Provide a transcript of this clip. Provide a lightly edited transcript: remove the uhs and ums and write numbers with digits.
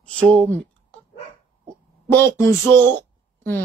So pokùnso.